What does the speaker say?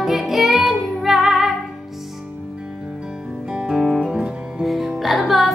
In your eyes. Blood above.